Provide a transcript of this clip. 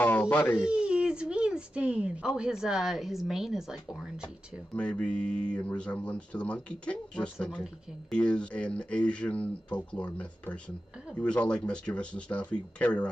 Oh, buddy. He's Winston. Oh, his mane is like orangey too. Maybe in resemblance to the Monkey King? Just thinking. What's the Monkey King? He is an Asian folklore myth person. Oh. He was all like mischievous and stuff. He carried around